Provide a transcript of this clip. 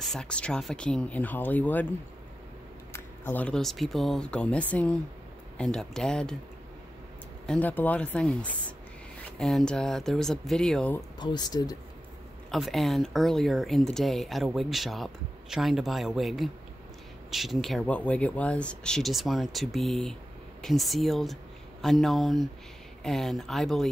Sex trafficking in Hollywood. A lot of those people go missing, end up dead, end up a lot of things. And there was a video posted of Ann earlier in the day at a wig shop trying to buy a wig. She didn't care what wig it was. She just wanted to be concealed, unknown, and I believe